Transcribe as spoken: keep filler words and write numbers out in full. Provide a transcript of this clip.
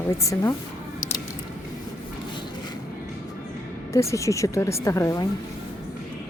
Ціна тисяча чотириста гривень.